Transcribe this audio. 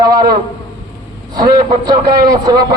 వారు శ్రీ పుచ్చకాయల శివ.